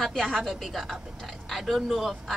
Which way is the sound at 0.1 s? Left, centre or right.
Centre.